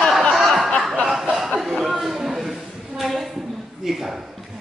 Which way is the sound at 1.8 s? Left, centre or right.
Centre.